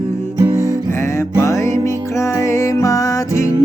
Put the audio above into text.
แอบไปมีใครมาทิ้ง